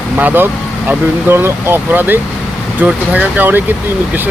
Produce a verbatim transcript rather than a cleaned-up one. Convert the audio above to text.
মাদক আর বিভিন্ন ধরনের অপরাধে জড়িত থাকার কারণে কিন্তু ইমিগ্রেশন।